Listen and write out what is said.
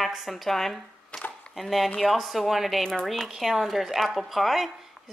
Sometime. And then he also wanted a Marie Callender's apple pie.